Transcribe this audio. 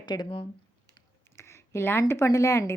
పెట్టడము, ఇలాంటి పనులే అండి.